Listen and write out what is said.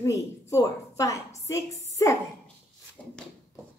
3, 4, 5, 6, 7.